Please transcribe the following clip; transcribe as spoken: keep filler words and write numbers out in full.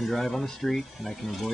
Drive on the street and I can avoid.